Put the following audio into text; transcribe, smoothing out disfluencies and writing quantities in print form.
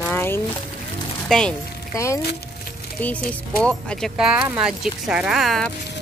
9, 10. 10 pieces po. At saka magic sarap.